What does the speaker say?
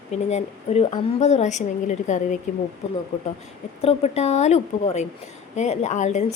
പിന്നെ ഞാൻ ഒരു 50 പ്രാവശ്യമെങ്കിലും ഒരു കറി വയ്ക്കുമ്പോൾ ഉപ്പ് നോക്കും കേട്ടോ. എത്ര ഉപ്പിട്ടാലും ഉപ്പ് കുറയും. ആളുടെ.